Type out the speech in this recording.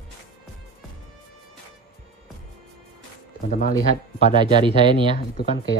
Teman-teman lihat pada jari saya nih ya, itu kan kayak